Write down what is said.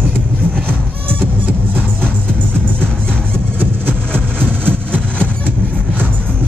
(no speech)